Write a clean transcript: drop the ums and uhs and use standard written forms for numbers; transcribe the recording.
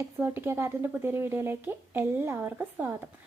Exotica ഗാർഡന്റെ പുതിയൊരു വീഡിയോയിലേക്ക് എല്ലാവർക്കും സ്വാഗതം.